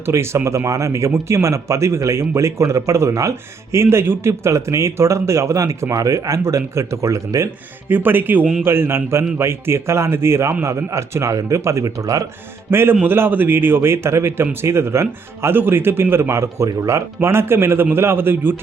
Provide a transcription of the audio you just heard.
துறை சம்பந்தமான மிக முக்கியமான பதிவுகளையும் வெளிக்கொணரப்படுவதனால் இந்த யூடியூப் தளத்தினை தொடர்ந்து அவதானிக்குமாறு அன்புடன் கேட்டுக்கொள்கின்றேன். இப்படிக்கு உங்கள் நண்பன் வைத்திய கலாநிதி ராமநாதன் அர்ச்சுனா என்று பதிவிட்டுள்ளார். மேலும் முதலாவது வீடியோவை தரவேற்றம் செய்ததுடன் அது குறித்து பின்வருமாறு கூறியுள்ளார். வணக்கம், எனது முதலாவது யூடியூப்